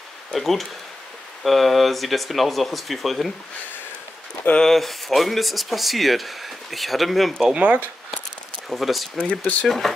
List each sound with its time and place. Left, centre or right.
0.3 s speech: centre
4.6 s speech: centre
7.5 s speech: right
8.6 s speech: centre